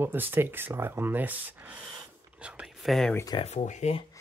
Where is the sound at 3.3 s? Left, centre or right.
Left.